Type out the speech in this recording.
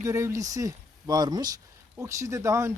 Görevlisi varmış. O kişi de daha önce